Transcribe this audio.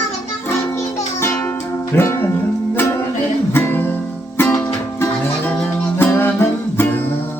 มันต้องไปที่เดิม